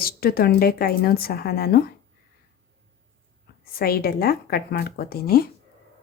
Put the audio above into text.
ಎಷ್ಟು ತೊಂಡೆಕಾಯಿನೂ ಸಹ ನಾನು ಸೈಡೆಲ್ಲ ಕಟ್ ಮಾಡ್ಕೋತೀನಿ.